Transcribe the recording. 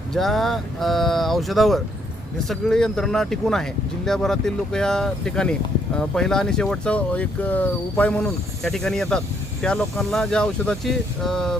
ज्या औषधावर हे सगळे यंत्रणा टिकून आहे, जिल्ह्याभरातील लोक या ठिकाणी पहिला आणि शेवटचा एक उपाय म्हणून या ठिकाणी येतात, त्या लोकांना ज्या औषधाची